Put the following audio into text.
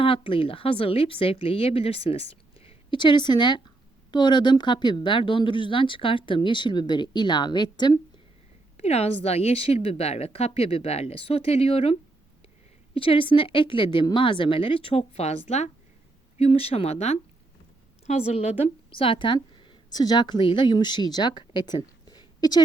Rahatlığıyla hazırlayıp zevkle yiyebilirsiniz. İçerisine doğradığım kapya biber, dondurucudan çıkarttığım yeşil biberi ilave ettim. Biraz da yeşil biber ve kapya biberle soteliyorum. İçerisine eklediğim malzemeleri çok fazla yumuşamadan hazırladım. Zaten sıcaklığıyla yumuşayacak etin.